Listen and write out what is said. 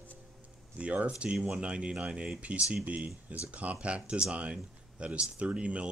The RFD199A PCB is a compact design that is 30